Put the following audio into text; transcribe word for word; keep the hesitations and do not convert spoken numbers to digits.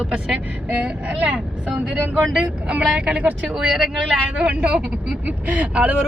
പക്ഷെ ഏഹ്, അല്ലേ, സൗന്ദര്യം കൊണ്ട് നമ്മളെക്കാളും കുറച്ച് ഉയരങ്ങളിലായതുകൊണ്ടും ആള് വെറും.